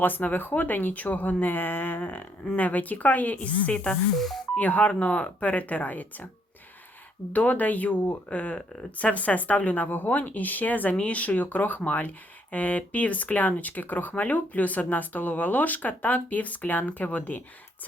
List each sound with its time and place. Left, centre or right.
0.0 s speech: left
7.3 s speech: left